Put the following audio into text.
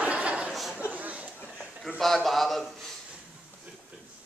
Goodbye, Bob.